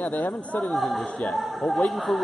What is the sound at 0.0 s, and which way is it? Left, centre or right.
Speech, left.